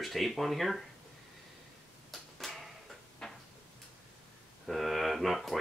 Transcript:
Tape on here. Not quite.